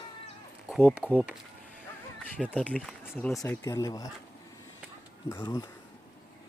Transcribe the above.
खोप खोप शेतातली सगळं साहित्य आणलं बघा घरून.